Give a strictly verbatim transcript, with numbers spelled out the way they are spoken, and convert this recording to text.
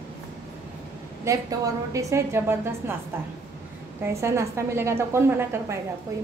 Left over रोटी से ज़बरदस्त नाश्ता। तो ऐसा नाश्ता मिलेगा तो कौन मना कर पाएगा? कोई।